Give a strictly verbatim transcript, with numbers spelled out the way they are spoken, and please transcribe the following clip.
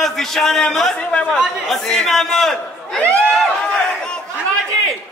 Zeeshan Ahmed, Waseem Ahmed. Shivaji.